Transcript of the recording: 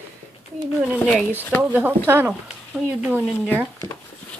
What are you doing in there? You stole the whole tunnel. What are you doing in there?